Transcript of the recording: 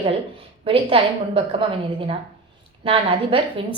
விடைத்தாளின் முன்பக்கம் அவன் எழுதினான். நான் அதிபர்.